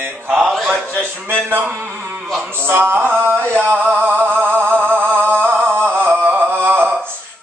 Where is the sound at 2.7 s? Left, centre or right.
Right.